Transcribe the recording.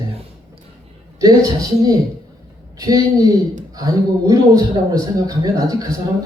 내 자신이 죄인이 아니고 의로운 사람으로 생각하면 아직 그 사람은